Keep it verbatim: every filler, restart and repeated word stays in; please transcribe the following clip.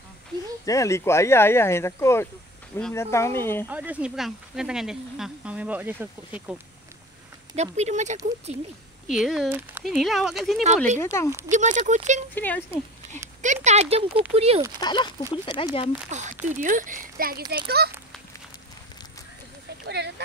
Sini. Jangan ikut ayah, ayah yang takut. Binatang ni. Awak duduk sini pegang. Pegang tangan dia. Ha, mami bawa dia seekor. Seekor. Tapi dia macam kucing kan? Ya. Sinilah awak kat sini boleh dia datang. Dia macam kucing. Sini awak sini. Kan tajam kuku dia. Taklah, kuku dia tak tajam. Oh, tu dia. Lagi seekor. Lagi seekor dah datang.